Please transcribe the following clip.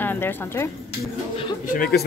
And there's Hunter. You should make this.